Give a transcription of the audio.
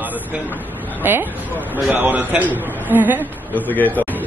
Out of 10. Eh? Out of 10. Just to get.